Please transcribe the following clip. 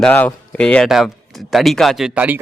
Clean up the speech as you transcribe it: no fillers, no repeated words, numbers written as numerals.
দাঁড়াও, এই একটা তারিকা আছে, তারিকা।